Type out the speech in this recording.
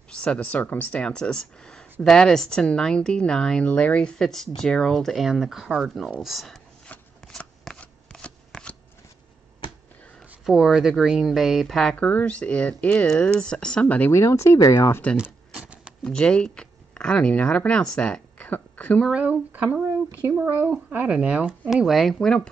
set of circumstances. That is to 99, Larry Fitzgerald and the Cardinals. For the Green Bay Packers, it is somebody we don't see very often. Jake, I don't even know how to pronounce that. Kumerow? Kumerow? Kumerow? I don't know. Anyway, we don't